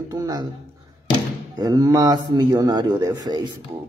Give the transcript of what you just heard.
El más millonario de Facebook.